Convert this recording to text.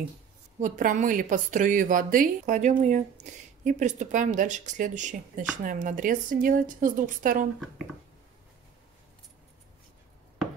Вот промыли под струей воды, кладем ее и приступаем дальше к следующей. Начинаем надрез делать с двух сторон.